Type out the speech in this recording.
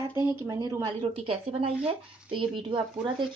चाहते हैं कि मैंने रुमाली रोटी कैसे बनाई है तो ये वीडियो आप पूरा देखिए।